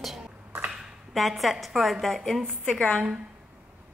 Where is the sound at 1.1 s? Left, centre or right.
Centre.